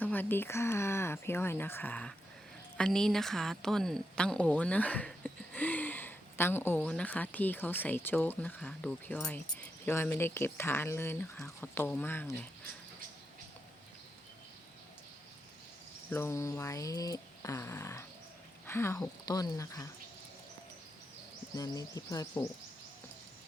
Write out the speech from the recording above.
สวัสดีค่ะ พี่อ้อยนะคะ อันนี้นะคะต้นตังโอนะ ตังโอนะคะ ที่เขาใส่โจ๊กนะคะ ดูพี่อ้อย พี่อ้อยไม่ได้เก็บทานเลยนะคะเขาโตมากเลย ลงไว้5-6 ต้นนะคะ นั่นนี่ที่พี่อ้อยปลูก